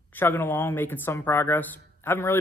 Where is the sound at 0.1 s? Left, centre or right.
Centre.